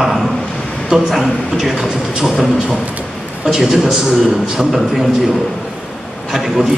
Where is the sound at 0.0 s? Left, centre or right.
Centre.